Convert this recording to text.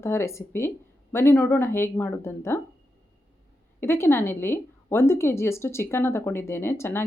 Recipe. ಬನ್ನಿ ನೋಡೋಣ ಹೇಗೆ ಮಾಡೋದಂತ. ಇದಕ್ಕೆ ನಾನಿಲ್ಲಿ 1 ಕೆಜಿಯಷ್ಟು ಚಿಕನ್ನ ತಗೊಂಡಿದ್ದೇನೆ. ಚೆನ್ನಾಗಿ.